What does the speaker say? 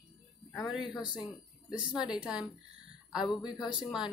I'm going to be posting, this is my daytime. I will be posting mine.